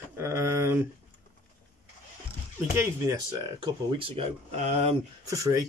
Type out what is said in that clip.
He gave me this a couple of weeks ago for free.